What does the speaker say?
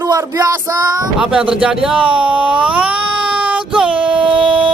Luar biasa. Apa yang terjadi? Oh, gol!